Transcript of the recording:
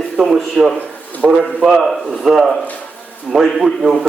В тому, що боротьба за майбутнє.